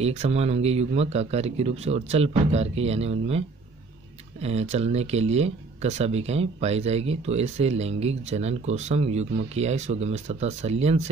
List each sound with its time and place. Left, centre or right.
0.0 s speech: right